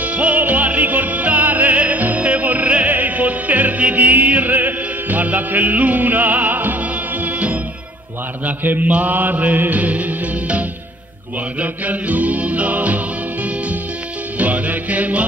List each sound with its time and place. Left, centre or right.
0.0 s music: right
11.6 s music: right